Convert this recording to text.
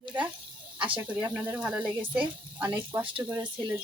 আশা করি আপনাদের ভালো লেগেছে। অনেক কষ্ট করে ছেলে।